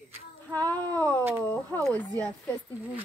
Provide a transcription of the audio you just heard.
How was your festival?